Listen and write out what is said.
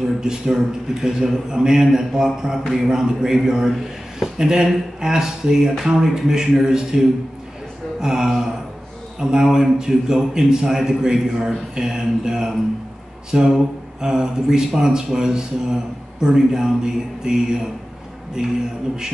Were disturbed because of a man that bought property around the graveyard and then asked the county commissioners to allow him to go inside the graveyard. And so the response was burning down the little